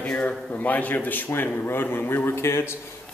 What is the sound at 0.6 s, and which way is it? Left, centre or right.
A man's voice, left.